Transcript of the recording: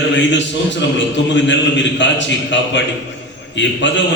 2025 సంవత్సరంలో 9 నెలలు మీరు కాచి కాపాడి ఈ 10వ.